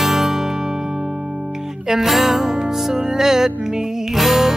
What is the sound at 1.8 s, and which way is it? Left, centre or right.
Music, centre.